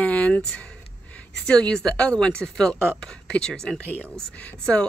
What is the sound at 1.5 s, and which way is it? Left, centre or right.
A woman's voice, centre.